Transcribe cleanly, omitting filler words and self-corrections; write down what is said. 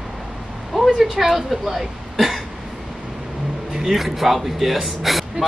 What was your childhood like? You can probably guess.